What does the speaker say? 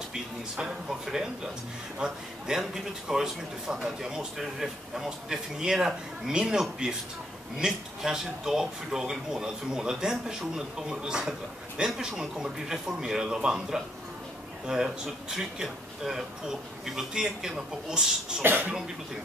Utbildningsvärlden har förändrats. Att den bibliotekarie som inte fattar att jag måste definiera min uppgift nytt, kanske dag för dag eller månad för månad, den personen kommer bli reformerad av andra. Så trycket på biblioteken och på oss som tycker om biblioteken.